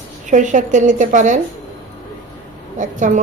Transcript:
সরিষার তেল নিতে পারেন 1 চামচ।